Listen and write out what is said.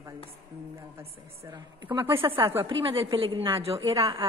Valsessera. Ecco, ma questa statua prima del pellegrinaggio era